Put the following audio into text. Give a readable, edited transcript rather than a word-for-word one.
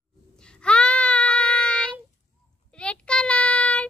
Hi, red colour.